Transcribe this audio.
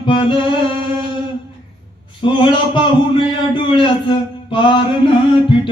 पल सोहळा पाहून या डोळ्याच पार न.